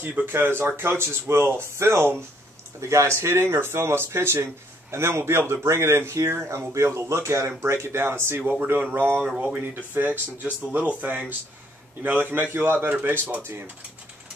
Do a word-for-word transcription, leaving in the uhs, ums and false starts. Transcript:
Because our coaches will film the guys hitting or film us pitching, and then we'll be able to bring it in here and we'll be able to look at it and break it down and see what we're doing wrong or what we need to fix, and just the little things, you know, that can make you a lot better baseball team.